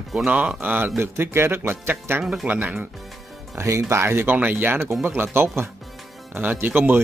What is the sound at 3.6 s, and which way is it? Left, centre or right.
Speech, right.